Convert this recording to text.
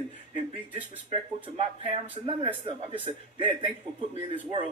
And be disrespectful to my parents and none of that stuff. I just said, Dad, thank you for putting me in this world.